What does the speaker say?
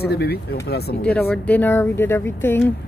See the baby? We did our dinner, we did everything.